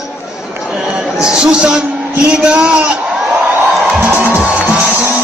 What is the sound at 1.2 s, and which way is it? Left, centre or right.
A man's voice, centre.